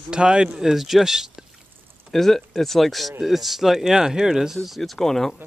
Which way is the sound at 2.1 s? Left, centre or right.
Centre.